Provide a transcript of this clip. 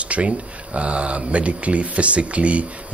Trained medically, physically.